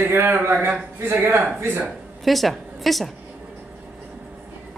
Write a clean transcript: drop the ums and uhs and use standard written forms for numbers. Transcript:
Γερά, ρε βλάκα. Φύσα γερά, φύσα. Φύσα, φύσα.